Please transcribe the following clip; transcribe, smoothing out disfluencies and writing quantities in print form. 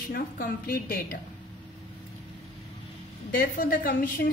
Of complete data. Therefore, the Commission